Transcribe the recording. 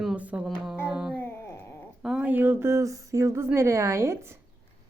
Masalımı. Evet. Aa, yıldız. Yıldız nereye ait?